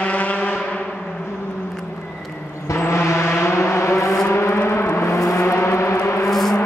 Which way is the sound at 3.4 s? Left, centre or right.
Left.